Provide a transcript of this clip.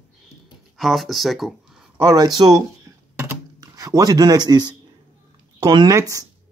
Half a circle. All right, so what you do next is connect.